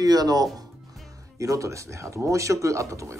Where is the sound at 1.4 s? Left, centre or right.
Right.